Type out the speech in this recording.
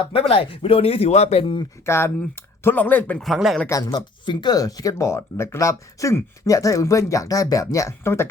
ไม่เป็นไรวิดีโอนี้ถือว่าเป็นการทดลองเล่นเป็นครั้งแรกแล้วกันสำหรับ finger skateboard นะครับ ซึ่งเนี่ยถ้าเพื่อนๆอยากได้แบบเนี้ยต้องแต่